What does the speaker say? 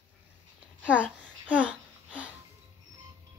Ha, ha.